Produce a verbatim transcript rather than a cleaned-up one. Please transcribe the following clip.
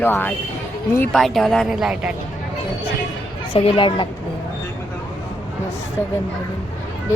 आज मी पाय ठेवला आणि लाईट आली. सगळी लाईट लागते. मस्त गणपती.